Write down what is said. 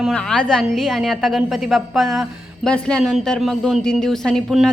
आज आणली आणि आता गणपती बाप्पा बसल्यानंतर मग 2-3 दिवसांनी पुन्हा.